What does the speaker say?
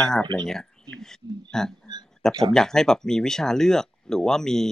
าพอะไรเงี้ย อืมอืม ฮะแต่ผมอยากให้แบบมีวิชาเลือกหรือว่ามี